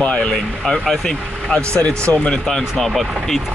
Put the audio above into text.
Smiling. I think I've said it so many times now, but it